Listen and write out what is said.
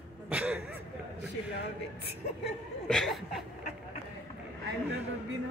She love it. I never been.